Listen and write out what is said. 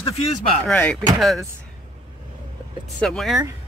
The fuse box. Right, because it's somewhere.